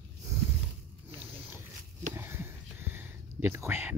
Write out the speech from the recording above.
Điện khỏe.